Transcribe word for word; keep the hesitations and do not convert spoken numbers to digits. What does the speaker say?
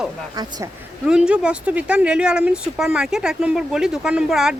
আচ্ছা, রুঞ্জু বস্ত্রবিতান, রেলওয়ে আলামিন super market, এক নম্বর গলি, দোকান নম্বর আট।